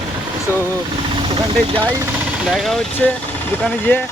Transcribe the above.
So ওখানটায় যাই, দেখা হচ্ছে দোকানে গিয়ে।